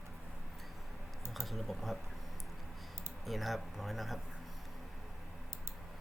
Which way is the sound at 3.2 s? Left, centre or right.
Centre.